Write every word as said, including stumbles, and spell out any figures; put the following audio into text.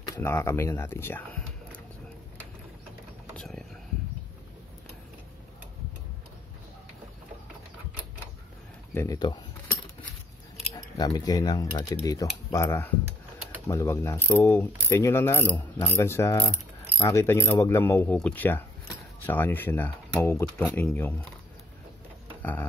So nakakamay na natin siya. So ayan. Then ito, gamit kayo ng ratchet dito para maluwag na. So sa inyo lang na ano, na hanggang sa makita nyo na wag lang mahuhugot siya, saka nyo siya na mahugot tong inyong uh,